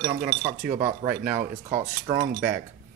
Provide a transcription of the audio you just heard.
That I'm going to talk to you about right now is called Strongback.